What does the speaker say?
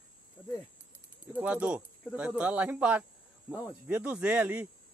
Cadê? E o coador? Cadê o coador? Tá lá embaixo. Aonde? Vê do Zé ali.